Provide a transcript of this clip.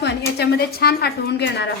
पण याच्यामध्ये छान आटवून घेणार आहोत.